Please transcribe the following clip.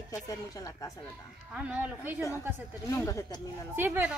Hay que hacer mucho en la casa, ¿verdad? Ah, no, el oficio nunca se termina. Nunca se termina el oficio. Sí, pero